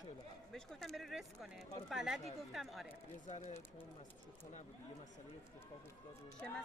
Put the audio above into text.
بهش گفتم بره rest کنه. گفت بلدی؟ گفتم آره. یه ذره تو اون مسئله تو نبودی، یه مسئله اتفاق افتاد. چه؟